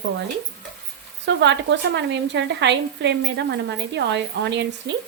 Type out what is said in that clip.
పోవాలి. సో వాటి కోసం మనం ఏం చేయాలంటే హై ఫ్లేమ్ మీద మనం అనేది ఆనియన్స్ని.